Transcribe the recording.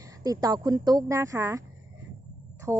ติดต่อคุณตุ๊กนะคะ โทร